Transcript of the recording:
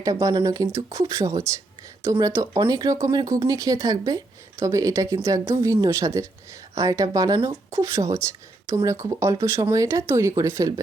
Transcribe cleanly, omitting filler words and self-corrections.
এটা বানানো কিন্তু খুব সহজ। তোমরা তো অনেক রকমের ঘুগনি খেয়ে থাকবে, তবে এটা কিন্তু একদম ভিন্ন স্বাদের। আর এটা বানানো খুব সহজ, তোমরা খুব অল্প সময়ে এটা তৈরি করে ফেলবে।